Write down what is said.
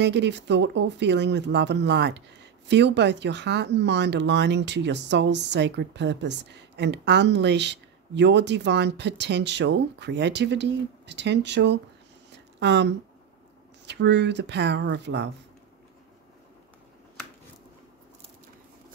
Negative thought or feeling with love and light. Feel both your heart and mind aligning to your soul's sacred purpose and unleash your divine potential, creativity, potential, through the power of love.